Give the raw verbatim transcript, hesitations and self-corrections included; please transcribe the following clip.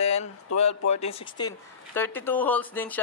ten, twelve, fourteen, sixteen. thirty-two holes din siya.